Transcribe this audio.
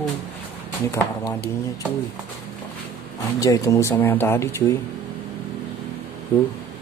Ini kamar mandinya cuy. Anjay, tembus sama yang tadi cuy. Tuh.